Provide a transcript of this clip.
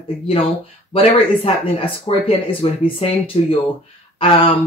You know, whatever is happening, a Scorpion is going to be saying to you,